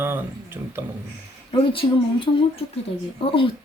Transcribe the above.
좀 이따 먹는 거. 여기 지금 엄청 홀쭉해 되게.